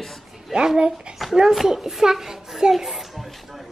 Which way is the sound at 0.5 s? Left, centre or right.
Right.